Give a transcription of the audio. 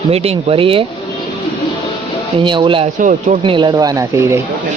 Meeting ભરીએ. અહીંયા ઓલા શું ચૂંટણી લડવાના છે ઈ.